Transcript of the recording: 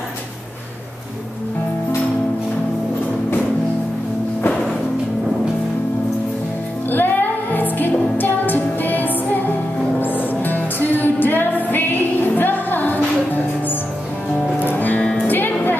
Let's get down to business to defeat the Huns. Did